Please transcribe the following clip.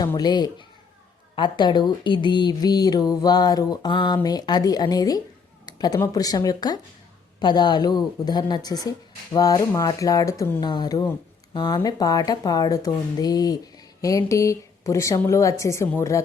పురుషములే. అతడు, ఇది, వీరు, వారు, ఆమె, అది అనేది ప్రథమ పురుషం యొక్క పదాలు. ఉదాహరణ వచ్చేసి వారు మాట్లాడుతున్నారు, ఆమె పాట పాడుతోంది. ఏంటి? పురుషములు వచ్చేసి మూడు.